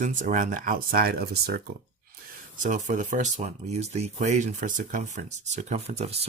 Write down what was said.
Around the outside of a circle. So for the first one, we use the equation for circumference. Circumference of a